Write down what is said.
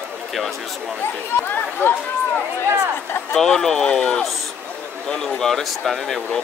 Y que va a ser sumamente difícil. Todos los jugadores están en Europa.